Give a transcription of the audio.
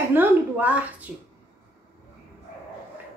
Fernando Duarte.